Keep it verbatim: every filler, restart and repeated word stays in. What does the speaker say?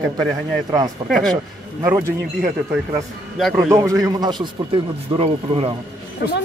Переганяє транспорт. Так що народжені бігати, то якраз Дякую. Продовжуємо нашу спортивну здорову програму. Роман.